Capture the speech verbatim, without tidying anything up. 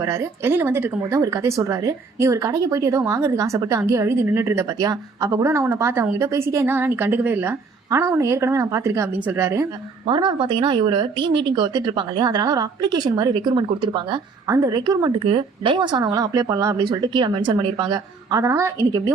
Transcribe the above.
வராரு. வெளியில வந்துட்டு இருக்கும்போது தான் ஒரு கதை சொல்றாரு. நீ ஒரு கடைக்கு போயிட்டு ஏதோ வாங்குறதுக்கு ஆசைப்பட்டு அங்கேயே அழுது நின்னுட்டு இருந்த பாத்தியா, அப்ப கூட நான் உன்னை பார்த்தேன், உங்ககிட்ட பேசிட்டே இருந்தா, ஆனா நீ கண்டுக்கவே இல்லை, ஆனா உன்னை ஏற்கனவே நான் பார்த்திருக்கேன் அப்படின்னு சொல்றாரு. மறுநாள் பார்த்தீங்கன்னா ஒரு டீம் மீட்டிங் வந்துட்டு இருப்பாங்க இல்லையா, அதனால ஒரு அப்ளிகேஷன் மாதிரி ரெக்ரூட்மெண்ட் கொடுத்துருப்பாங்க. அந்த ரெக்ரூட்மெண்ட்டுக்கு டைவர்ஸ் ஆனவங்களாம் அப்ளை பண்ணலாம் அப்படின்னு சொல்லிட்டு கீழே மென்ஷன் பண்ணியிருப்பாங்க. அதனால இன்னைக்கு எப்படியும்.